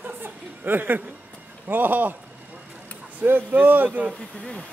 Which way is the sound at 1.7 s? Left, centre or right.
Right.